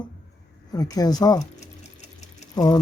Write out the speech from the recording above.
이렇게 해서.